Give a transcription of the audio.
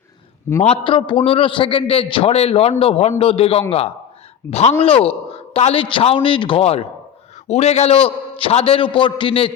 মাত্র 15 সেকেন্ডের ঝড়ে লণ্ডভণ্ড দেগঙ্গা, ভাঙল টালির ছাউনির ঘর, উড়ে গেল ছাদের উপর টিনের।